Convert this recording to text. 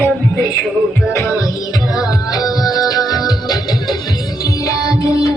പ്രക്ഷോഭമായിതാ.